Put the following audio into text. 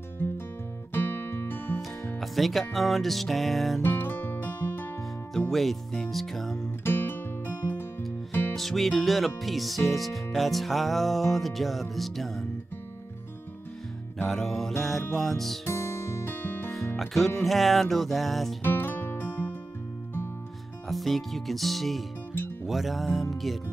I think I understand the way things come. Sweet little pieces, that's how the job is done. Not all at once, I couldn't handle that. I think you can see what I'm getting.